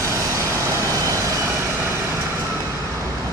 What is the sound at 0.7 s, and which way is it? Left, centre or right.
Vehicle, right.